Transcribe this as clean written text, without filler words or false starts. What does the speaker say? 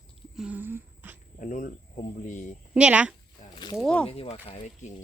อืม อันนู้นพรหมบุรี เนี่ยนะ ใช่ โอ้ ต้นนี้ที่ว่าขายไปกิ่ง